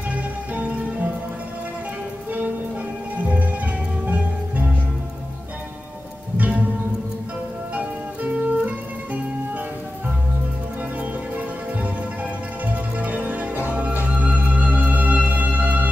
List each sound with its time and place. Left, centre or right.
0.1 s music: right
3.2 s music: right
6.3 s music: right
7.7 s music: right
10.8 s music: right